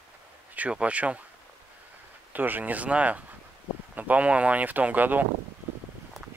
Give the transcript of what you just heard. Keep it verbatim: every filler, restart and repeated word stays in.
Чё, почем? Тоже не знаю. Но, по-моему, они в том году.